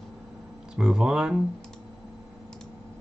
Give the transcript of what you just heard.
Let's move on.